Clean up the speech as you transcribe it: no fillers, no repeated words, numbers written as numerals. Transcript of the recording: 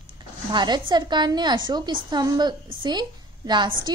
भारत सरकार ने अशोक स्तंभ से राष्ट्रीय।